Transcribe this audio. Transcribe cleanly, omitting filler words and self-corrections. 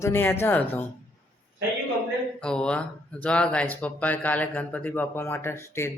તો નહીં હતો. થઈ ગયું કમ્પ્લીટ? હોવા. જો આ ગાઈસ, પપ્પાએ કાલે ગણપતિ બાપા માટે સ્ટેજ.